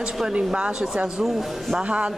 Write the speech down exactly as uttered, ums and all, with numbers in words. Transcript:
De pano embaixo, esse azul barrado.